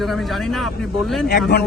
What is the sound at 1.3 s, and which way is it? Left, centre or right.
Speech, left.